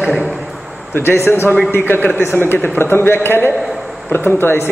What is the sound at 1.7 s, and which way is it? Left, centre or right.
A man's voice, left.